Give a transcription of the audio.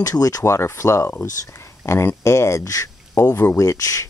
Into which water flows and an edge over which